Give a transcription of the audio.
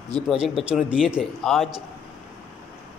ये प्रोजेक्ट बच्चों ने दिए थे। आज।